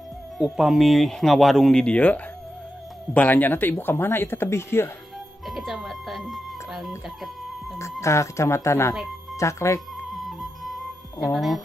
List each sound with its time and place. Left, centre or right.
0.4 s speech: centre; by 4.9 s left
5.5 s music: centre
8.0 s speech: left
10.0 s flute: centre
11.3 s speech: centre